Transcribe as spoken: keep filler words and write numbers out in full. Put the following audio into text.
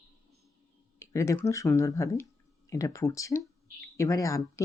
এবারে দেখুন সুন্দরভাবে এটা ফুটছে। এবারে আপনি।